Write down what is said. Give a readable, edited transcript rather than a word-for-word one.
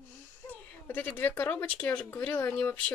Вот эти две коробочки, я уже говорила, они вообще